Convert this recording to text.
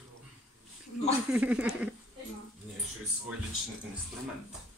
У меня еще есть свой личный инструмент.